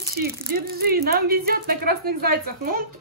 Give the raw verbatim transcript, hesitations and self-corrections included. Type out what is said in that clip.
Держи, нам везет на красных зайцев. Ну, он